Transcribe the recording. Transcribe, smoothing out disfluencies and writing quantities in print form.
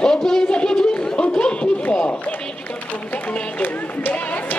On peut les applaudir encore plus fort.